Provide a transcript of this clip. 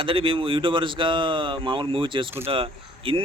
Already మేము యూట్యూబర్స్గా మామూలు movie చేసుకుంటా. ఇన్ని.